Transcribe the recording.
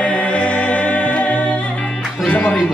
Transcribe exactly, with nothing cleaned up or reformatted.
Precisamos ritmo.